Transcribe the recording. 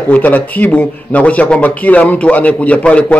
Kwa utaratibu na kuhakikisha kwamba kila mtu anayekuja pale kwa